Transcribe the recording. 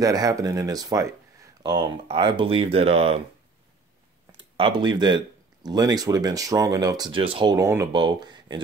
That happening in this fight. I believe that Lennox would have been strong enough to just hold on to Bowe and